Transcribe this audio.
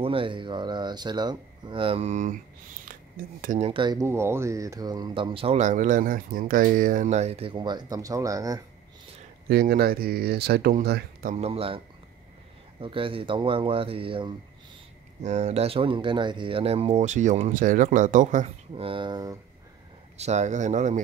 Búa này thì gọi là size lớn. Thì những cây búa gỗ thì thường tầm 6 lạng trở lên ha. Những cây này thì cũng vậy, tầm 6 lạng ha. Riêng cái này thì size trung thôi, tầm 5 lạng. Ok, thì tổng quan qua thì đa số những cây này thì anh em mua sử dụng sẽ rất là tốt ha. Xài có thể nói là miệt.